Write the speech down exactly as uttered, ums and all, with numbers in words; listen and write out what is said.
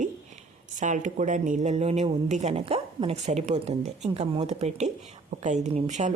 Salt కూడా నీళ్ళల్లోనే ఉంది కనుక మనకు సరిపోతుంది. ఇంకా మూత పెట్టి ఒక ఐదు నిమిషాలు.